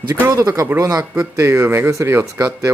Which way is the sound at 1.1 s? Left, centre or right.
Right.